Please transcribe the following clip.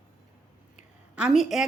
আমি এক